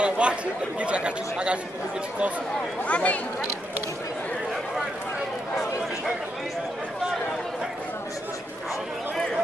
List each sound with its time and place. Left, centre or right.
0.0 s speech: right
2.8 s speech: left